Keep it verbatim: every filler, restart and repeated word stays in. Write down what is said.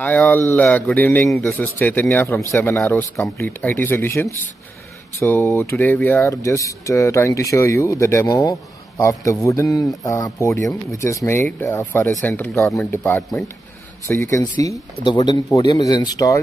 Hi all, uh, good evening. This is Chaitanya from Seven Arrows Complete I T Solutions. So today we are just uh, trying to show you the demo of the wooden uh, podium which is made uh, for a central government department. So you can see the wooden podium is installed.